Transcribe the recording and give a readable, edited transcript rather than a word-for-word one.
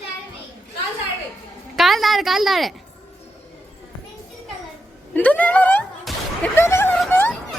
കാൽ താഴെ, കാൽ താഴെ. എന്തോന്നാ കളറ്? എന്തോന്നാ കളറ്?